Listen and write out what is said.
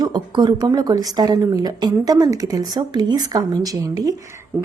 ఒక్కో రూపంలో కొలుస్తారని మీలో ఎంతమందికి తెలుసో ప్లీజ్ కామెంట్ చేయండి.